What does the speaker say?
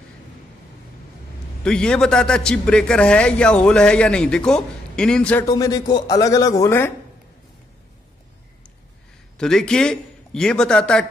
तो ये बताता है चिप ब्रेकर है या होल है या नहीं। देखो इन इंसर्टों में देखो अलग अलग होल है। तो देखिए ये बताता है।